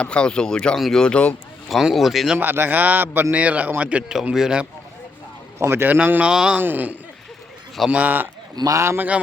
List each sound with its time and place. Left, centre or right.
0.0 s speech: centre
1.7 s speech: centre
2.4 s a man's voice: right; by 4.6 s centre
5.5 s a man's voice: right; by 6.6 s centre
6.6 s a man's voice: right
8.5 s a man's voice: right